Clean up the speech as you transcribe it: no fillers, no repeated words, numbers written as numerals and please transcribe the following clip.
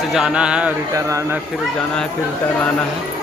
जाना है और रिटर्न आना है, फिर जाना है, फिर रिटर्न आना है।